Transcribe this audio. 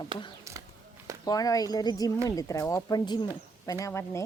അപ്പോൾ പോണ വഴിയിലൊരു ജിമ്മുണ്ട് ഇത്ര, ഓപ്പൺ ജിമ്മ്. അപ്പം ഞാൻ പറഞ്ഞേ.